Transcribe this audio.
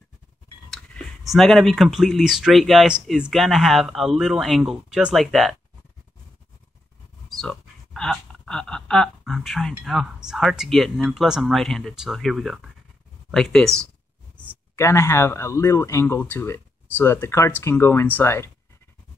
It's not going to be completely straight, guys. It's going to have a little angle, just like that. So, I'm trying. Oh, it's hard to get, and then plus I'm right-handed, so here we go. Like this. It's going to have a little angle to it so that the cards can go inside.